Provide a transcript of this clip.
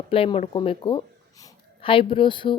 Apply ಮಾಡ್ಕೊಬೇಕು. Eyebrows.